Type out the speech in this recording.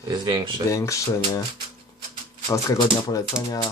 Jest większy. Większy, nie? Kostka godna polecenia.